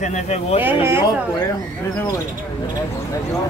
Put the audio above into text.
No es cebolla. Es eso, pues. No es cebolla.